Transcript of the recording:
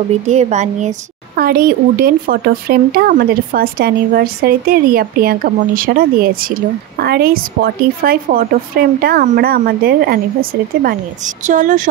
ছবি দিয়ে বানিয়েছি। আর এই উডেন ফটো ফ্রেমটা আমাদের ফার্স্ট অ্যানিভার্সারিতে রিয়া, প্রিয়াঙ্কা, মনীষারা দিয়েছিল। আর এই স্পটিফাই ফটো ফ্রেমটা আমরা আমাদের অ্যানিভার্সারিতে বানিয়েছি। চলো।